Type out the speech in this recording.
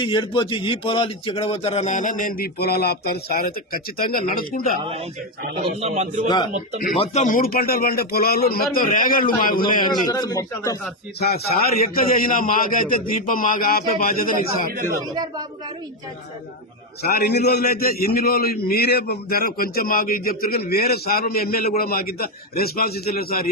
ఎడిపోచి ఈ పొలాలు ఇచ్చి ఎక్కడ పోతారా నాయన, నేను ఈ పొలాలు ఆపుతాను సార్ అయితే ఖచ్చితంగా నడుచుకుంటా. మొత్తం మూడు పంటలు పండే పొలాలు మొత్తం రేగళ్ళు మా ఉన్నాయన్ని. సార్ ఎక్క చేసినా మాకైతే దీపం మాకు ఆపే బాధ్యత నీకు సార్. శ్రీధర్ బాబు గారు incharge sir. Sir, ఎన్ని రోజులైతే ఎన్ని రోజులు మీరే ధర కొంచెం మాకు ఇది చెప్తారు కానీ వేరే సార్ మీ ఎమ్మెల్యే కూడా మాకు ఇంత రెస్పాన్స్ ఇచ్చలేదు సార్.